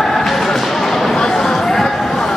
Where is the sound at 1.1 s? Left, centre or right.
Centre.